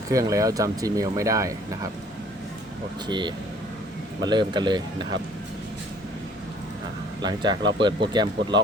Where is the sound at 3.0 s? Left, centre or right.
Centre.